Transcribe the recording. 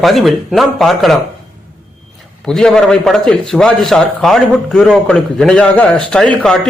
பதிவில் நாம் பார்க்கலாம். புதிய பறவை படத்தில் சிவாஜி சார் ஹாலிவுட் ஹீரோக்களுக்கு இணையாக ஸ்டைல் காட்டி.